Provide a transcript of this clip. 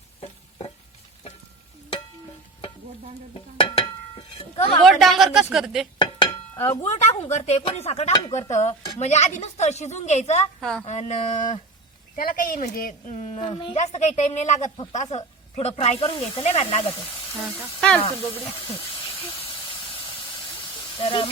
गोड डांगर कस करते? गुळ टाकून करते, कोणी साखर टाकून करतं. म्हणजे आधी नुसतं शिजून घ्यायचं आणि त्याला काही म्हणजे जास्त काही टाइम नाही लागत, फक्त असं थोडं फ्राय करून घ्यायचं, लय भारी लागत. काय आलं बबडी? तर.